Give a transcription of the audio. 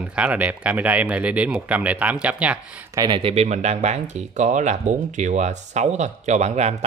Khá là đẹp, camera em này lên đến 108 chấm nha. Cây này thì bên mình đang bán chỉ có là 4 triệu 6 thôi cho bản RAM.